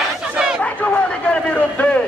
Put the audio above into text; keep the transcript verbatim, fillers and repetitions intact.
যুবলীগের বিরুদ্ধে।